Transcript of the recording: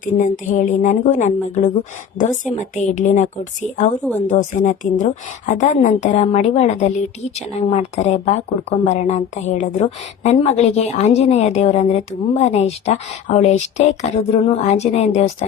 ತಿನ್ನಂತ ಹೇಳಿ ನನಗೂ ನನ್ನ ಮಗಳಿಗೂ ದೋಸೆ ಮತ್ತು ಇಡ್ಲಿನ ಕೊಡಿಸಿ ಅವರು ಒಂದು ದೋಸೆನ ತಿಂದರು. ಅದಾದ ನಂತರ ಮಡಿವಾಳದಲ್ಲಿ ಟೀ ಚೆನ್ನಾಗಿ ಮಾಡ್ತಾರೆ, ಬಾ ಕುಡ್ಕೊಂಬರೋಣ ಅಂತ ಹೇಳಿದ್ರು. ನನ್ನ ಮಗಳಿಗೆ ಆಂಜನೇಯ ದೇವರಂದರೆ ತುಂಬಾ ಇಷ್ಟ. ಅವಳು ಎಷ್ಟೇ ಕರೆದ್ರೂ ಆಂಜನೇಯನ ದೇವಸ್ಥಾನ.